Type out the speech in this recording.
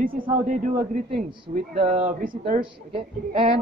This is how they do greetings with the visitors, okay? And